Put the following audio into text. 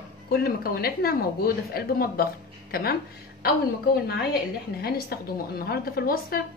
كل مكوناتنا موجودة في قلب مطبخنا. تمام. أول مكون معايا اللي إحنا هنستخدمه النهارده في الوصفة.